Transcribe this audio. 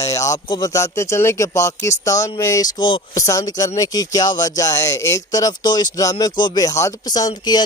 आपको बताते चलें कि पाकिस्तान में इसको पसंद करने की क्या वजह है। एक तरफ तो इस ड्रामे को बेहद पसंद किया।